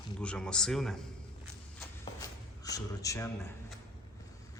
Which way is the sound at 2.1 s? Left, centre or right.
Centre.